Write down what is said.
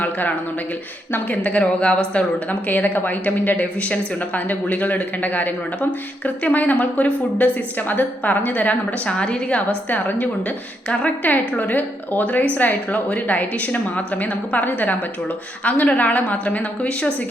ആൾക്കാരാണെന്നുണ്ടെങ്കിൽ നമുക്ക് എന്തൊക്കെ രോഗാവസ്ഥകളുണ്ട്, നമുക്ക് ഏതൊക്കെ വൈറ്റമിൻ്റെ ഡെഫിഷ്യൻസി ഉണ്ട്, അപ്പോൾ അതിൻ്റെ ഗുളികൾ എടുക്കേണ്ട കാര്യങ്ങളുണ്ട്. അപ്പം കൃത്യമായി നമ്മൾക്കൊരു ഫുഡ് സിസ്റ്റം അത് പറഞ്ഞു തരാൻ നമ്മുടെ ശാരീരിക അവസ്ഥ അറിഞ്ഞുകൊണ്ട് കറക്റ്റായിട്ടുള്ളൊരു ഓതറൈസ്ഡ് ആയിട്ടുള്ള ഒരു ഡയറ്റീഷ്യന് മാത്രമേ നമുക്ക് പറഞ്ഞു തരാൻ പറ്റുള്ളൂ. അങ്ങനെ ഒരാളെ മാത്രമേ നമുക്ക് വിശ്വസിക്കാൻ.